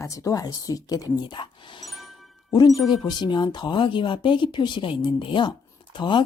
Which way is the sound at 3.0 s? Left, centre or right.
Left.